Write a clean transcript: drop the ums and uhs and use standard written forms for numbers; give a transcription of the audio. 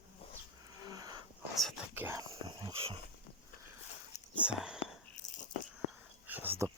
Це таке. В общем, це зараз.